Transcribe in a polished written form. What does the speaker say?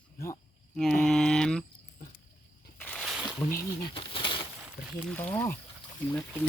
เนาะ งาม บ่แม่นนี่นะ บ่เห็นบ่ เห็นบ่พี่น